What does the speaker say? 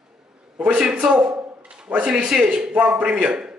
Васильцов Василий Алексеевич, вам пример.